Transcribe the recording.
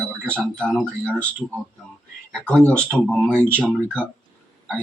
ఎవరికి సంతానం కళ్యాణస్తు అవుతాము. ఎక్కడి నుంచి వస్తాం? బొమ్మాయి నుంచి అమెరికా.